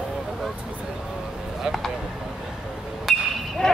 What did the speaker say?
I haven't been able to find it.